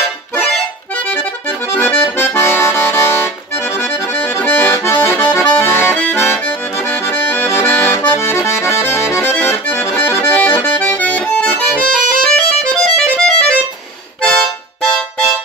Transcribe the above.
(no speech)